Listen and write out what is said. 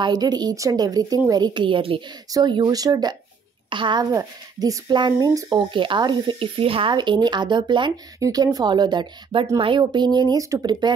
I did each and everything very clearly. So you should have this plan means okay, or if you have any other plan, you can follow that. But my opinion is to prepare.